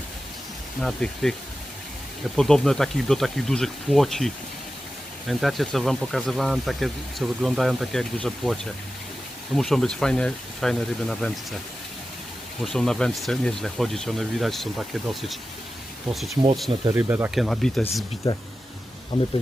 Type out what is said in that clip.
Na tych podobne do takich dużych płoci. Pamiętacie, co wam pokazywałem, takie, co wyglądają takie jak duże płocie. To muszą być fajne, fajne ryby na wędce. Muszą na wędce nieźle chodzić, one widać są takie dosyć, dosyć mocne te ryby, takie nabite, zbite. A my